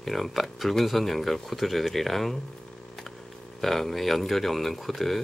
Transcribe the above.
이런 붉은 선 연결 코드들이랑 그 다음에 연결이 없는 코드.